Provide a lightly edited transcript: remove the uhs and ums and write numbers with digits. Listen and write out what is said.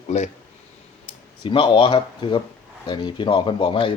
เลย สิมาอ๋อครับ คือครับ อันนี้พี่น้องเพิ่นบอกมา